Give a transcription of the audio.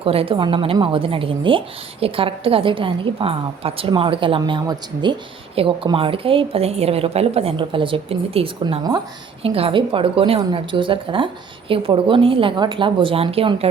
కూర అయితే వండమని మా వదిన అడిగింది. ఇక కరెక్ట్గా అదే టైంకి పచ్చడి మామిడికాయలు అమ్మేమో వచ్చింది. ఇక ఒక్క మామిడికాయ 20 రూపాయలు 15 రూపాయలు చెప్పింది, తీసుకున్నాము. ఇంకా అవి పడుకోనే ఉన్నాడు చూసారు కదా. ఇక పడుకొని లెగవట్లా, భుజానికే ఉంటాడు.